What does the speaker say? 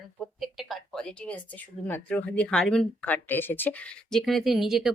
প্রত্যেকটা card positive এসেছে, শুধুমাত্র খালি হারমিট কার্ডটা এসেছে, যেখানে তিনি নিজেকে।